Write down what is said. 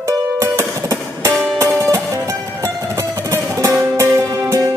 (no speech)